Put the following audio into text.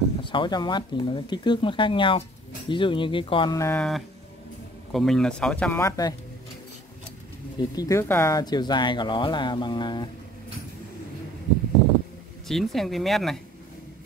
600W thì nó kích thước nó khác nhau. Ví dụ như cái con của mình là 600W đây, thì kích thước chiều dài của nó là bằng 9 cm này.